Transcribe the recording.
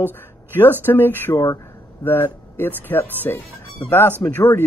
Just to make sure that it's kept safe. The vast majority